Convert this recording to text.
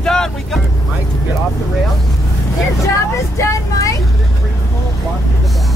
Done. We got Mike, get off the rail. Your job is done, Mike. Walk to the back.